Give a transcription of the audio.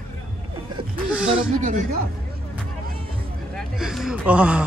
बर्फ नहीं करेगा।